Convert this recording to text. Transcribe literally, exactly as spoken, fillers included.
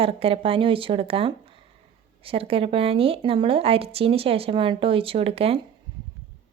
ശർക്കരപ്പാനി ഒഴിച്ചു കൊടുക്കാം. ശർക്കരപ്പാനി നമ്മൾ അരിച്ചതിന് ശേഷം വേണം ഒഴിച്ചു കൊടുക്കാൻ.